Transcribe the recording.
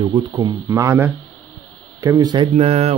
لوجودكم معنا. كم يسعدنا.